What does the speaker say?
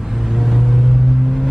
(no speech)